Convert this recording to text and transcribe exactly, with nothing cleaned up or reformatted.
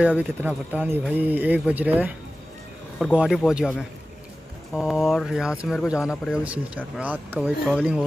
अभी कितना पता नहीं भाई, एक बज रहे हैं और गुवाहाटी पहुंच गया मैं। और यहाँ से मेरे को जाना पड़ेगा अभी सिलचर। रात का भाई ट्रैवलिंग।